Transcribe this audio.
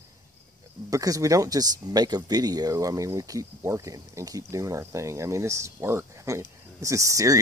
Because we don't just make a video. I mean, we keep working and keep doing our thing. I mean, this is work. I mean, this is serious.